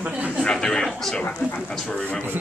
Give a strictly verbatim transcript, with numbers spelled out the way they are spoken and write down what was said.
We're not doing it. So that's where we went with it.